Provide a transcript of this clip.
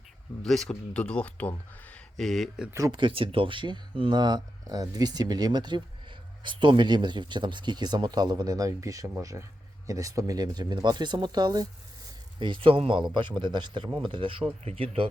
Близько до 2 тонн. І трубки ці довші на 200 мм, 100 мм, чи там скільки замотали вони, навіть більше може, ні, десь 100 мм мінватою замотали. І цього мало. Бачимо, де наш термометр, де що, тоді до.